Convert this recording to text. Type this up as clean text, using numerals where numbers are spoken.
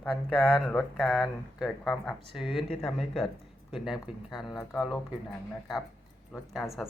พันกันลดการเกิดความอับชื้นที่ทำให้เกิดผื่นแดงผื่นคัน แล้วก็โรคผิวหนังนะครับ ลดการสะ